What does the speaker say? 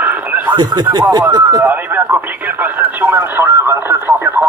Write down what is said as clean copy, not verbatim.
Ne serait-ce que de voir arriver à copier quelques stations, même sur le 2780.